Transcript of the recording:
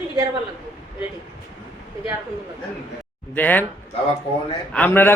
দেখেন আপনারা।